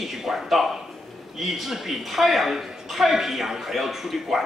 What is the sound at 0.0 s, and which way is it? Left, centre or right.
A woman's voice, centre.